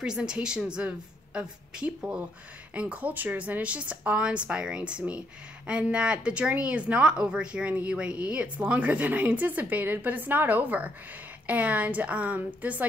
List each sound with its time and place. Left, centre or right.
0.0 s a woman's voice: centre